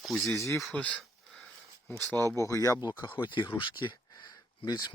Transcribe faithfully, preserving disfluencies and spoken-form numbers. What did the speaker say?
Зізіфус. Ну, слава Богу, яблука, хоч і грушки більш.